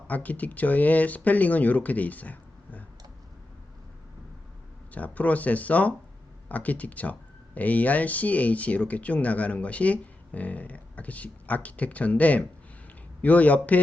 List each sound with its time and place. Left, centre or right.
0.1 s speech: centre
4.9 s speech: centre